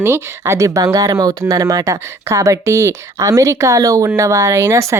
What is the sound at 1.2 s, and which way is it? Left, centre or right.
Speech, right.